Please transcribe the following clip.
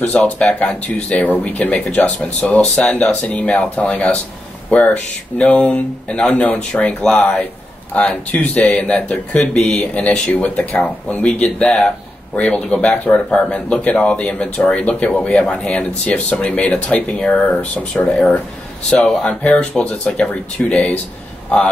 Results back on Tuesday where we can make adjustments. So they'll send us an email telling us where our known and unknown shrink lie on Tuesday and that there could be an issue with the count. When we get that, we're able to go back to our department, look at all the inventory, look at what we have on hand, and see if somebody made a typing error or some sort of error. So on perishables, it's like every 2 days.